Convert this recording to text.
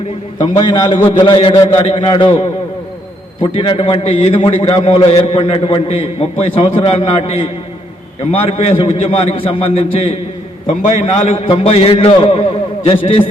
94 July 7వ తారీఖు నాడు పుట్టినటువంటి ఈదుమూడి గ్రామంలో ఏర్పడినటువంటి 30 సంవత్సరాల నాటి ఎంఆర్పిఎస్ ఉద్యమానికి సంబంధించి 94, 97లో జస్టిస్